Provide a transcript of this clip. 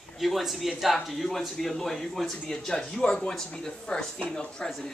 You're going to be a doctor, you're going to be a lawyer, you're going to be a judge, you are going to be the first female president.